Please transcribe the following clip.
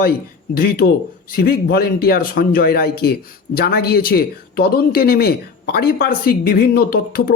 হয় ধৃত civic volunteer Sanjay রায়কে। জানা গিয়েছে, তদন্তে নেমে পারিপার্শ্বিক বিভিন্ন তথ্য।